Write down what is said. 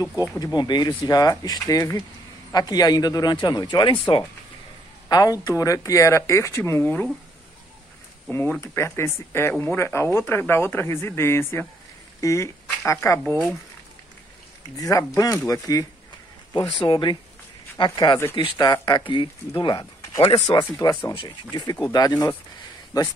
O Corpo de Bombeiros já esteve aqui ainda durante a noite. Olhem só a altura que era este muro, o muro que pertence, o muro da outra residência, e acabou desabando aqui por sobre a casa que está aqui do lado. Olha só a situação, gente. Dificuldade nós